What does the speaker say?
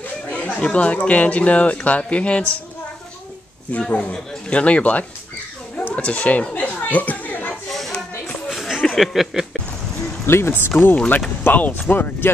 You're black and you know it. Clap your hands. He's recording. You don't know you're black? That's a shame. Leaving school like a boss. Weren't.